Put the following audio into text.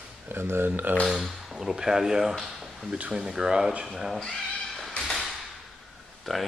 And then a little patio in between the garage and the house. Dining.